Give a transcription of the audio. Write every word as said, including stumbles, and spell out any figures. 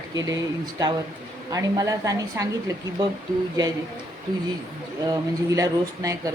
केले इन्स्टावर आणि मला त्यांनी सांगितलं की बघ, तू ज्या तुझी अं, म्हणजे हिला रोस्ट नाही करत.